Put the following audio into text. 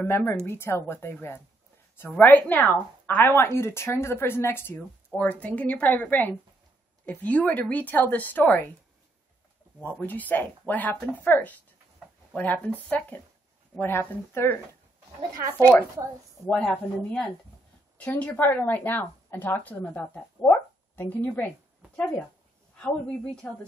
Remember and retell what they read. So right now, I want you to turn to the person next to you or think in your private brain, if you were to retell this story, what would you say? What happened first? What happened second? What happened third? What happened Fourth? First? What happened in the end? Turn to your partner right now and talk to them about that. Or think in your brain. Tevye, how would we retell this?